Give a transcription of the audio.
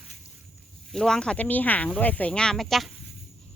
รวงเขาจะมีหางด้วยสวยงามไหมจ๊ะ